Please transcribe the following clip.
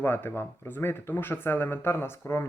Вам. Розумієте? Тому що це елементарна скромність.